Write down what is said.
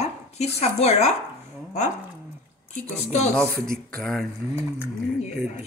Que sabor, ó. Ó, que gostoso. Estrogonofe de carne. Meu Deus do